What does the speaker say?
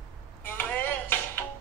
Rest.